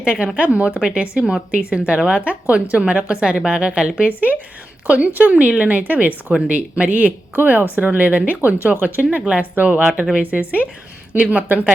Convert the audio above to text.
అయితే కనుక మూత పెట్టేసి మూత తీసిన తర్వాత కొంచెం మరొకసారి బాగా కలిపేసి కొంచెం నీళ్ళనైతే వేసుకోండి. మరీ ఎక్కువ అవసరం లేదండి. కొంచెం ఒక చిన్న గ్లాస్తో వాటర్ వేసేసి ఇది మొత్తం.